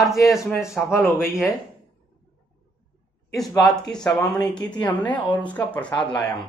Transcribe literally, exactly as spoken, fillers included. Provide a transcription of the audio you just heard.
R J S में सफल हो गई है। इस बात की सवामणी की थी हमने और उसका प्रसाद लाया हूं।